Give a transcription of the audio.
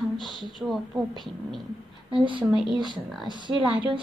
实作不平民。那是什么意思呢？西来就。